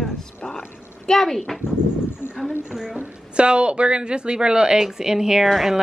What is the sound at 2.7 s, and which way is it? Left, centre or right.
Speech, centre.